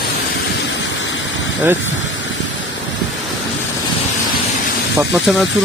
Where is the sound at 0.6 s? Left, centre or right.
Left.